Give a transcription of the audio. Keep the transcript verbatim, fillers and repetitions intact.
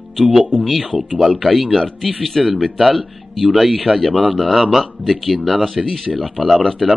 Tuvo un hijo, Tubalcaín, artífice del metal, y una hija llamada Naama, de quien nada se dice. Las palabras de la